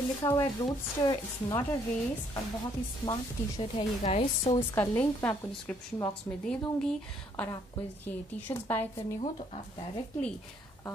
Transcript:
लिखा हुआ है roadster it's not a race और बहुत ही smart T shirt है ये गाइस। सो इसका लिंक मैं आपको डिस्क्रिप्शन बॉक्स में दे दूंगी और आपको ये T shirts bye करने हो तो आप डायरेक्टली